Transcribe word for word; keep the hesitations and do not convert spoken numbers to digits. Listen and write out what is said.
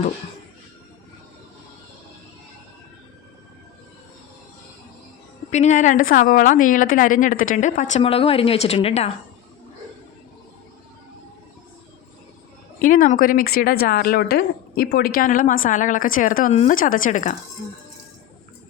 പിന്നെ ഞാൻ രണ്ട് സവോള നീളത്തിൽ അരിഞ്ഞെടുത്തിട്ടുണ്ട്. പച്ചമുളകും അരിഞ്ഞു വെച്ചിട്ടുണ്ട് കേട്ടോ. ഇനി നമുക്കൊരു മിക്സിയുടെ ജാറിലോട്ട് ഈ പൊടിക്കാനുള്ള മസാലകളൊക്കെ ചേർത്ത് ഒന്ന് ചതച്ചെടുക്കാം.